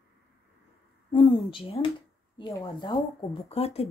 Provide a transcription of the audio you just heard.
În ungent eu adaug o bucată.